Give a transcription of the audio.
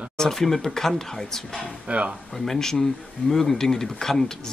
Das hat viel mit Bekanntheit zu tun. Ja. Weil Menschen mögen Dinge, die bekannt